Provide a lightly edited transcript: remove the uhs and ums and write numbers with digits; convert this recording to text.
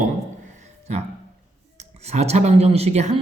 자, 4차 방정식의 한